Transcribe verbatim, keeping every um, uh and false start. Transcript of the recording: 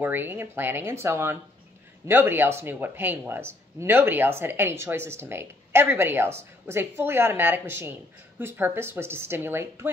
Worrying and planning and so on. Nobody else knew what pain was. Nobody else had any choices to make. Everybody else was a fully automatic machine whose purpose was to stimulate Dwayne.